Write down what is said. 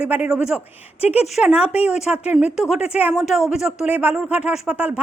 পরিবারের অভিযোগ। চিকিৎসা না পেয়ে ওই ছাত্রের মৃত্যু ঘটেছে এমনটা অভিযোগ তুলে বালুরঘাট হাসপাতাল।